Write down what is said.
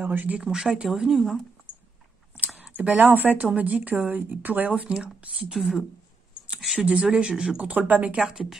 J'ai dit que mon chat était revenu. Hein. Et bien là, en fait, on me dit qu'il pourrait revenir, si tu veux. Je suis désolée, je ne contrôle pas mes cartes. Et puis,